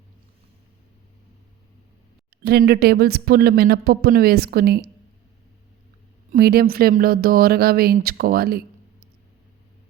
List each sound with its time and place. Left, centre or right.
2.4 s speech: right
6.3 s speech: right